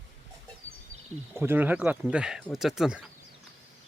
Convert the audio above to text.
고전을 할 것 같은데 어쨌든.